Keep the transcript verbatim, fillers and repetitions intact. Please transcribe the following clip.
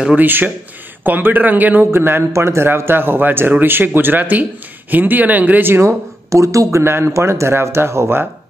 જરૂરી છે. કોમ્પ્યુટર અંગેનું જ્ઞાન પણ ધરાવતા હોવા જરૂરી છે. ગુજરાતી, હિન્દી અને અંગ્રેજીનું પૂરતું જ્ઞાન પણ ધરાવતા હોવા.